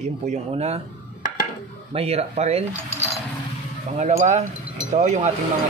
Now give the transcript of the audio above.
Yun po yung una. Mahirap pa rin. Pangalawa, ito yung ating mga